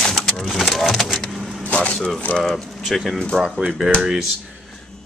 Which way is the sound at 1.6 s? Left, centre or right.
Left.